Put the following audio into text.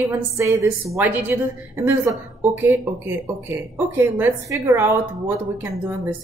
Even say this? Why did you do? And then it's like, okay, let's figure out what we can do in this.